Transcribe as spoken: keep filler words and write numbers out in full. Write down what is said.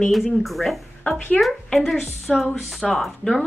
Amazing grip up here, and they're so soft. Normally